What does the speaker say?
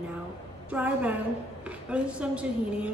Now, driving with some tahini.